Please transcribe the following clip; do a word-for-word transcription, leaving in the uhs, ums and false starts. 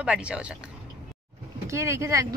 বাড়ি যাওয়া যাক। কে রেখেছে একদম।